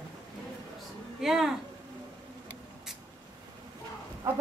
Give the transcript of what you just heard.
Yaa.